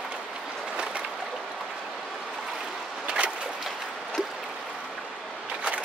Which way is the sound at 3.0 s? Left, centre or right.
Right.